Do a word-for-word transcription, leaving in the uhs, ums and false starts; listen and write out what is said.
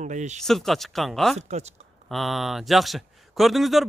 Эшик. Сыртка чыкканга. Сыртка чыккан. Жакшы. Көрдүңүздөр.